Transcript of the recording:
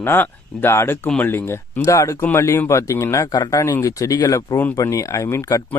இந்த அடுக்கு மல்லிங்க. இந்த அடுக்கு மல்லியும் பார்த்தீங்கன்னா கரெக்டாக நீங்கள் செடிகளை ப்ரூன் பண்ணி, ஐ மீன் கட்.